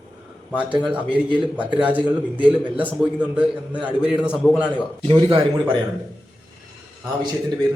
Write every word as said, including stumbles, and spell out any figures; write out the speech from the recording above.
മാറ്റങ്ങൾ അമേരിക്കയിലും മറ്റു രാജ്യങ്ങളിലും ഇന്ത്യയിലും എല്ലാം സംഭവിക്കുന്നുണ്ട് എന്ന് അടിവരയിടുന്ന സംഭവങ്ങളാണിവ. ഇനി ഒരു കാര്യം കൂടി പറയാനുണ്ട്. ആ വിഷയത്തിന്റെ പേരിൽ.